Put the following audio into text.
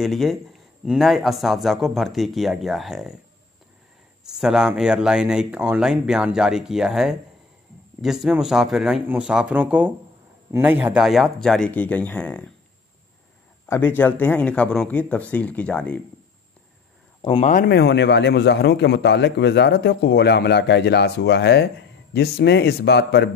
के लिए नए असातिज़ा को भर्ती किया गया है। सलाम एयरलाइन ने एक ऑनलाइन बयान जारी किया है, जिसमें मुसाफिरों को नई हदायत जारी की गई हैं। अभी चलते हैं इन खबरों की तफसील की जानिब। ओमान में होने वाले मुजाहरों के मुतालिक वज़ारत क़ुवल अमला का इजलास हुआ है, जिसमें इस बात पर।